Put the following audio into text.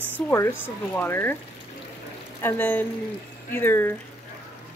Source of the water, and then either